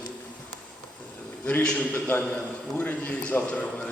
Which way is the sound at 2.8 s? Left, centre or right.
Left.